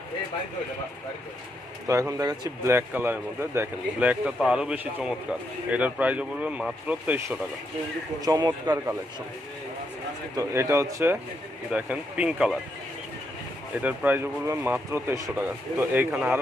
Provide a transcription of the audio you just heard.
তো এখন দেখাচ্ছি ব্ল্যাক কালারের মধ্যে। দেখেন ব্ল্যাকটা তো আরও বেশি চমৎকার, এটার প্রাইসও পড়বে মাত্র 2300 টাকা, চমৎকার কালেকশন। তো এটা হচ্ছে দেখেন পিঙ্ক কালার, এটার প্রাইসও পড়বে মাত্র 2300 টাকা। তো এইখানে আরও